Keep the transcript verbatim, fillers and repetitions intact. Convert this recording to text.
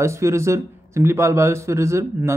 Biosphere Reserve, Simlipal Biosphere Reserve.